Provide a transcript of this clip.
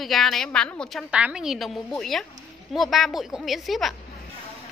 Gà này em bán 180.000 đồng một bụi nhá. Mua 3 bụi cũng miễn ship ạ.